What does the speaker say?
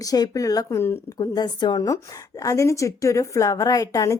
ഷേപ്പിലുള്ള കുന്തൻ സ്റ്റോണും അതിന് ചുറ്റൊരു ഫ്ലവറായിട്ടാണ്.